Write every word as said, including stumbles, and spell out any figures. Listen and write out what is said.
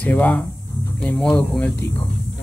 Se va, ni modo con el tico.